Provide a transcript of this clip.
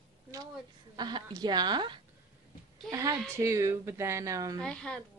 No, it's not. Yeah. I had two, but then I had.